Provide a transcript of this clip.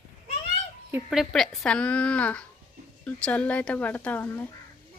ఇప్పుడిప్పుడే సన్న చల్లు అయితే పడతా ఉంది.